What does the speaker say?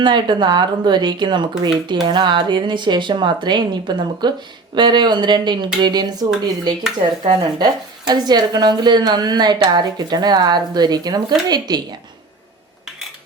നന്നായിട്ടൊന്ന് ആറുന്നത് വരേക്കും നമുക്ക് വെയിറ്റ് ചെയ്യണം. ആറിയതിന് ശേഷം മാത്രമേ ഇനിയിപ്പോൾ നമുക്ക് വേറെ ഒന്ന് രണ്ട് ഇൻഗ്രീഡിയൻസ് കൂടി ഇതിലേക്ക് ചേർക്കാനുണ്ട്. അത് ചേർക്കണമെങ്കിൽ ഇത് നന്നായിട്ട് ആറി കിട്ടണം. ആറുന്നത് വരേക്കും നമുക്ക് വെയിറ്റ് ചെയ്യാം.